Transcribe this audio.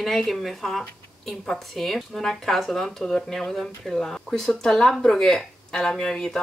Lei che mi fa impazzire, non a caso, tanto torniamo sempre là. Qui sotto al labbro, che è la mia vita.